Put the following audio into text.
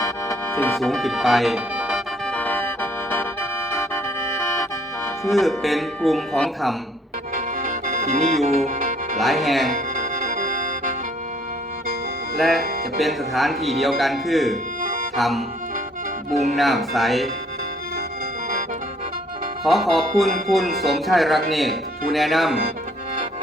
ซึ่งสูงขึ้นไป คือเป็นกลุ่มของถ้ำที่มีอยู่หลายแห่ง และจะเป็นสถานที่เดียวกันคือถ้ำบุงน้ำใส ขอขอบคุณคุณสมชัยรักเนตรผู้แนะนำ